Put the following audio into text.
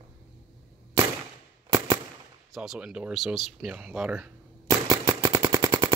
It's also indoors, so it's, you know, louder.